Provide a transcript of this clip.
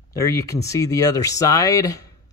There you can see the other side.